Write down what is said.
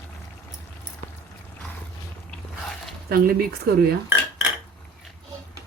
चांगले मिक्स करूया.